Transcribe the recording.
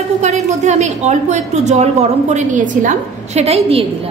কুকারের মধ্যে আমি অল্প একটু জল গরম করে নিয়েছিলাম, সেটাই দিয়ে দিলাম।